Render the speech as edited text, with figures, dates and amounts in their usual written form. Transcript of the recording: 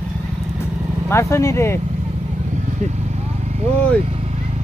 মারছো নি রে? ওই।